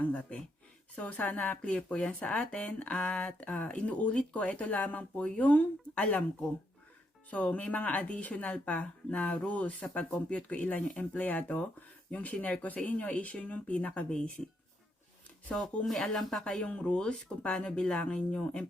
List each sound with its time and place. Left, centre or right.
0.0 s speech: left
7.3 s speech: left
14.1 s speech: left
15.9 s speech: centre
16.4 s speech: left